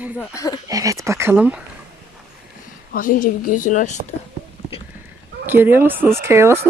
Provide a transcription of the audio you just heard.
Evet bakalım. Az önce bir gözünü açtı. Görüyor musunuz köy havası?